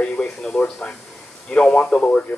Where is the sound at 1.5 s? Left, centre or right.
Centre.